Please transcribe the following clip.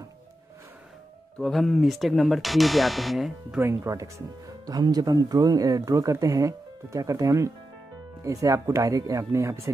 तो अब हम मिस्टेक नंबर 3 पे आते हैं, ड्राइंग प्रोटेक्शन। तो हम जब ड्रॉ करते हैं तो क्या करते हैं, हम ऐसे आपको डायरेक्ट अपने यहाँ पे।